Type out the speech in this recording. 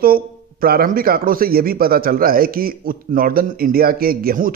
तो प्रारंभिक आंकड़ों से यह भी पता चल रहा है कि नॉर्दर्न इंडिया के गेहूं।